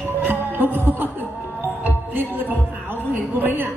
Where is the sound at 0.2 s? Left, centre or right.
Right.